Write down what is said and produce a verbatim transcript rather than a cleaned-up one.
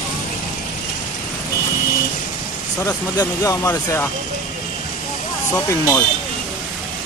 સરસ મજાનું જો અમારે છે આ શોપિંગ મોલ.